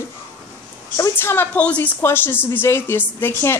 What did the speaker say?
Every time I pose these questions to these atheists, they can't.